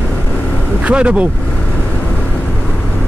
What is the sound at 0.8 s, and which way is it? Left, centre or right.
Speech, right.